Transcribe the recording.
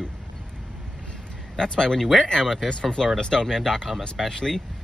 That's why when you wear amethyst from floridastoneman.com especially,